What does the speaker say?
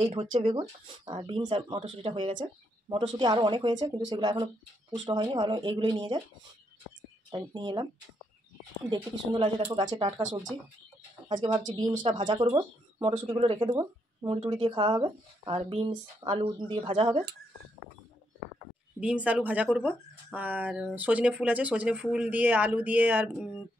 এই ধরছে বেগুন, আর বিনস আর মটরশুঁটিটা হয়ে গেছে। মটরশুঁটি আরও অনেক হয়েছে, কিন্তু সেগুলো এখনও পুষ্ট হয়নি, ভাবলাম এইগুলোই নিয়ে যাই, তাই নিয়ে এলাম। দেখতে কি সুন্দর লাগছে দেখো, গাছের টাটকা সবজি। আজকে ভাবছি বিনসটা ভাজা করবো, মটরশুঁটিগুলো রেখে দেবো, মুড়ি টুড়ি দিয়ে খাওয়া হবে। আর বিনস আলু দিয়ে ভাজা হবে, বিনস আলু ভাজা করব। আর সজনে ফুল আছে, সজনে ফুল দিয়ে আলু দিয়ে আর।